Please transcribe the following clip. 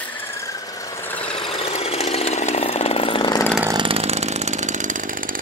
(no speech)